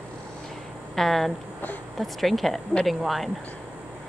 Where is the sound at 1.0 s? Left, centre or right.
Centre.